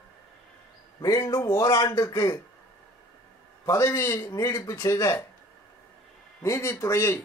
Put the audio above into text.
மீண்டும் ஓராண்டுக்கு பதவி நீடிப்பு செய்த நீதித்துறையை.